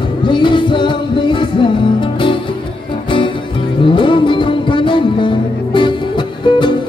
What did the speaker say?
Please lang, please lang, lumingon ka naman.